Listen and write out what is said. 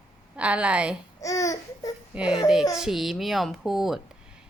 อะไร เออเด็กชี้ไม่ยอมพูด